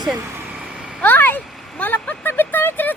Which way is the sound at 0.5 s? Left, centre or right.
Centre.